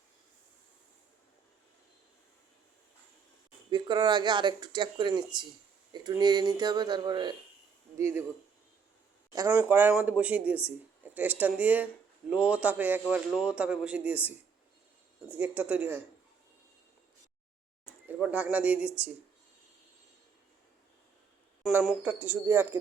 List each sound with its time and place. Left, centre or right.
3.7 s speech: centre
9.3 s speech: centre
18.1 s a man's voice: centre
21.7 s speech: centre